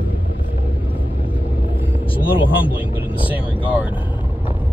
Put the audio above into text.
It's a little humbling, but in the same regard,